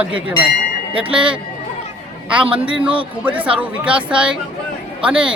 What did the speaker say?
ભાગ્ય કહેવાય. એટલે આ મંદિરનો ખૂબ જ સારો વિકાસ થાય અને.